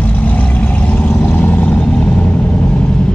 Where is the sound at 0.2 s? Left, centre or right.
Left.